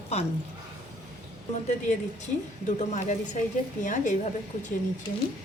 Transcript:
পানি। এর মধ্যে দিয়ে দিচ্ছি দুটো মাঝারি সাইজের পেঁয়াজ, এইভাবে কুচিয়ে নিচ্ছি আমি।